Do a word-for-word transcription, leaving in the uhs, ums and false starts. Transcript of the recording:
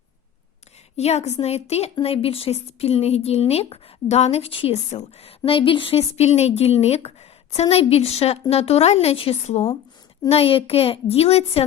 Як знайти найбільший спільний дільник даних чисел? Найбільший спільний дільник – це найбільше натуральне число, на яке ділиться.